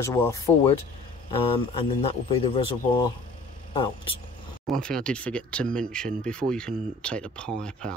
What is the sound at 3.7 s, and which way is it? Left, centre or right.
Speech, centre.